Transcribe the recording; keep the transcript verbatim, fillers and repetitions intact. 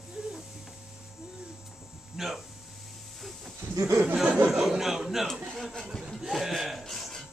No. No, no, no, no. Yes.